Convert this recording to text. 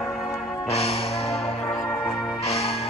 (no speech)